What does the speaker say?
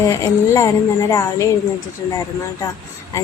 എല്ലാവരും തന്നെ രാവിലെ എഴുന്നേറ്റിട്ടുണ്ടായിരുന്നു കേട്ടോ.